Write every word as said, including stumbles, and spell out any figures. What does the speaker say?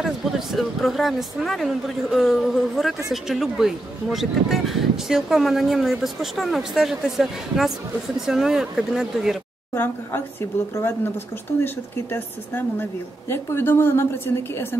Зараз будуть в програмі сценарію, ну, будуть говоритися, що любий може піти цілком анонімно і безкоштовно обстежитися. У нас функціонує кабінет довіри. В рамках акції було проведено безкоштовний швидкий тест систему на ВІЛ. Як повідомили нам працівники С М.